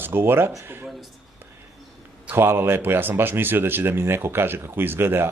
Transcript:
Razgovora. Hvala lepo, ja sam baš mislio da će da mi neko kaže kako izgleda.